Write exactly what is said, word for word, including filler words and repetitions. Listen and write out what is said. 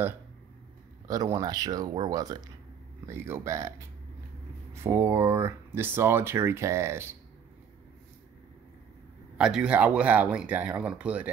Other one I showed, where was it? Let me go back. For this solitary cache, I do have, I will have a link down here. I'm gonna put it down.